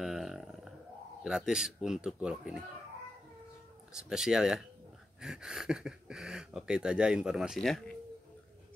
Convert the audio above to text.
Gratis untuk golok ini. Spesial ya. Oke, itu aja informasinya.